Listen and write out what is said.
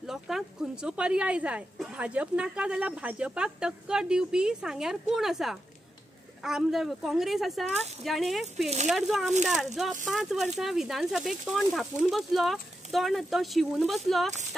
लोकांक खंयचो पर्याय जाय? भाजप नाका जाल्यार भाजपाक टक्कर दिवपी सांग्यार कोण आसा? आमदार काँग्रेस आसा, जाणें फेलियर जो आमदार जो 5 वर्सां विधानसभेक तोंड धांपून बसलो, तोंड तो शिवून बसलो.